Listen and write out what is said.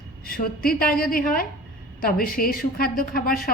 সত্যি তা যদি হয়, তবে সে সুখাদ্য খাবার।